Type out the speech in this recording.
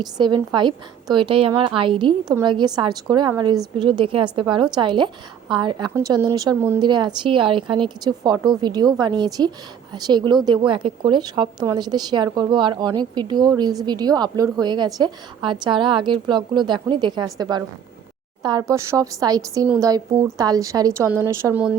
875। তো এটাই আমার আইডি, তোমরা গিয়ে সার্চ করে আমার রিলস ভিডিও দেখে আসতে পারো চাইলে। আর এখন চন্দনেশ্বর মন্দিরে আছি, আর এখানে কিছু ফটো ভিডিও বানিয়েছি, সেগুলোও দেবো এক এক করে, সব তোমাদের সাথে শেয়ার করব। আর অনেক video reels video upload হয়ে গেছে, আর যারা আগের ব্লগগুলো দেখোনি দেখে আসতে পারো। তারপর সব সাইট সিন, উদয়পুর, তালসারি, চন্দনেশ্বর মন্দির।